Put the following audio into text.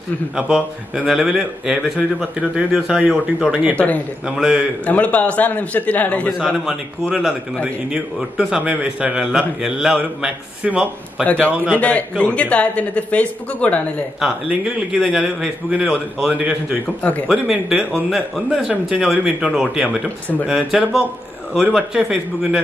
അപ്പോൾ നിലവിൽ ഏകദേശം ഒരു 10-27 ദിവസമായി വോട്ടിംഗ് തുടങ്ങിയിട്ട്. നമ്മളിപ്പോ അവസാന നിമിഷത്തിലാണ്, അവസാന മണിക്കൂറിലാണ് നിൽക്കുന്നത്. ഇനി ഒട്ടും സമയം വേസ്റ്റ് ആക്കാനില്ല. എല്ലാവരും മാക്സിമം പറ്റാവുന്ന ലിങ്ക് താഴെ ഫേസ്ബുക്ക് കൂടാണല്ലേ? ആ ലിങ്കിൽ ക്ലിക്ക് ചെയ്ത് കഴിഞ്ഞാൽ ഫേസ്ബുക്കിന്റെ ഓതന്റിക്കേഷൻ ചോദിക്കും. ഒരു മിനിറ്റ് ഒന്ന് ശ്രമിച്ചു കഴിഞ്ഞാൽ ഒരു മിനിറ്റ് കൊണ്ട് വോട്ട് ചെയ്യാൻ പറ്റും. ചിലപ്പോൾ ഒരു പക്ഷേ ഫേസ്ബുക്കിന്റെ